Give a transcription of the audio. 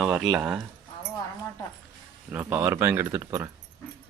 வரல. அவன் வரமாட்டான். நான் பவர் பேங்க் எடுத்துகிட்டு போகிறேன்.